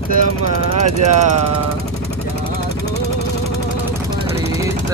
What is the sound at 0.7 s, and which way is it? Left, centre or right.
Speech, right.